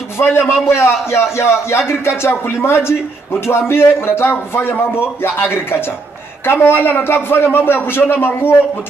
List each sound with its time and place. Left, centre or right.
0.2 s a man's voice: left